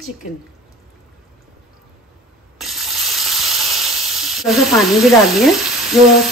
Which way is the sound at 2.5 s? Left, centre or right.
Centre.